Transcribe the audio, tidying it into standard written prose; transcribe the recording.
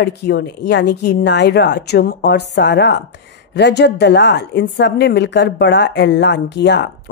लड़कियों ने, यानी कि नायरा, चुम और सारा, रजत दलाल, इन सब ने मिलकर बड़ा ऐलान किया।